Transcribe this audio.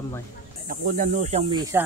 Nakunan ho siyang misa.